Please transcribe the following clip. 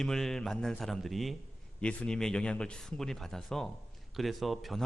만난 사람들이 예수님의 영향을 충분히 받아서 그래서 변화.